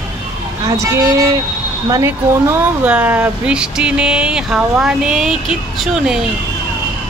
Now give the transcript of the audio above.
আজকে মানে কোনো বৃষ্টি নেই, হাওয়া নেই, কিচ্ছু নেই।